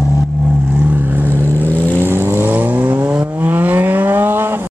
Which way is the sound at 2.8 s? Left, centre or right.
Right.